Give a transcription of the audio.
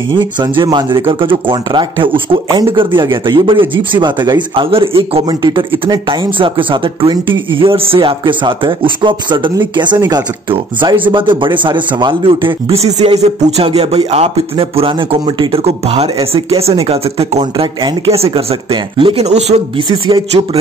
ही संजय मांजरेकर का जो कॉन्ट्रैक्ट है उसको एंड कर दिया गया था। ये बड़ी अजीब सी बात है गाइस, अगर एक कमेंटेटर इतने टाइम से आपके साथ है, 20 ईयर्स से आपके साथ है, उसको आप सडनली कैसे निकाल सकते हो? जाहिर सी बात है बड़े सारे सवाल भी उठे। बीसीसीआई से पूछा गया भाई आप इतने पुराने कमेंटेटर को बाहर ऐसे कैसे निकाल सकते हैं, कॉन्ट्रैक्ट एंड कैसे कर सकते हैं? लेकिन उस वक्त बीसीसीआई चुप।